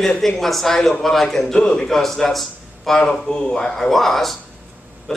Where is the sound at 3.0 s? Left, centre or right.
Centre.